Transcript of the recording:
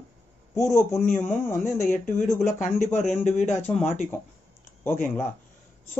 பூர்வ புண்ணியமும் வந்து இந்த 8 வீடுக்குள்ளே கண்டிப்பாக 2 வீடாச்சும் மாட்டிக்கும். ஓகேங்களா? ஸோ